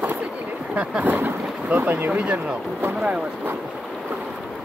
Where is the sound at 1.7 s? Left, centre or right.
Right.